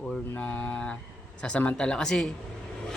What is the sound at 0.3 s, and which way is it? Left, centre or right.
Mantra, left.